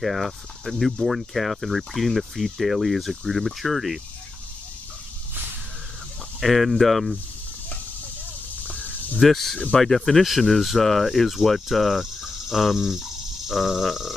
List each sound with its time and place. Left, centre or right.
0.0 s speech: centre
6.4 s speech: centre
8.6 s a sound: left
9.2 s speech: centre